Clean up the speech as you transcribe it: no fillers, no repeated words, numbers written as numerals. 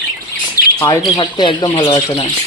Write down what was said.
হাঁড়িতে থাকতে একদম ভালোবাসে না।